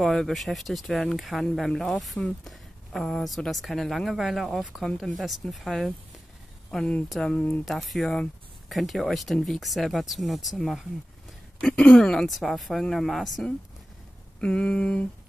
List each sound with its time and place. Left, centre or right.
0.0 s speech: centre
7.1 s mantra: centre
7.3 s speech: left
7.6 s speech: centre
11.6 s mantra: centre
11.9 s speech: centre
14.4 s mantra: centre